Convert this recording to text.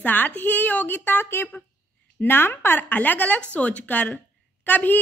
साथ ही योगिता के नाम पर अलग अलग सोचकर कभी।